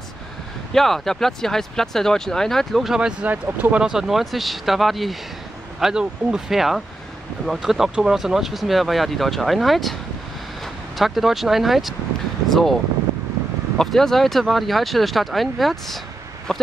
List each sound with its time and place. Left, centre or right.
0.7 s speech: centre
2.9 s speech: centre
11.0 s speech: centre
13.7 s speech: centre